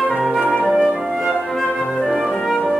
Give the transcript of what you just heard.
(no speech)